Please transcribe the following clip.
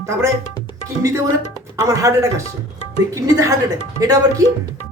তারপরে কিডনিতে বলে আমার হার্ট অ্যাটাক আসছে, তো কিডনিতে হার্ট অ্যাটাক, এটা আবার কি?